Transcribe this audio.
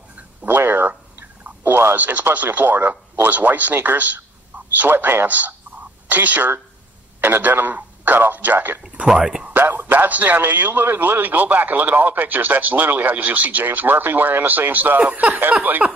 wear was, especially in Florida, was white sneakers, sweatpants, T-shirt, and a denim cutoff jacket. Right. That's the, I mean, you literally go back and look at all the pictures. That's literally how you'll see James Murphy wearing the same stuff. Everybody.